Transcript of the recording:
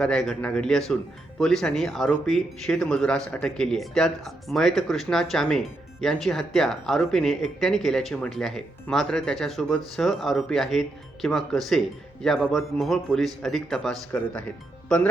धक्कादायक घटना घडली असून पोलिसांनी आरोपी शेतमजुरास अटक केली आहे. त्यात मयत कृष्णा चामे यांची हत्या आरोपीने एकट्याने केल्याचे म्हटले आहे. मात्र त्याच्यासोबत सह आरोपी आहेत किंवा कसे याबाबत मोहोळ पोलीस अधिक तपास करत आहेत. 15.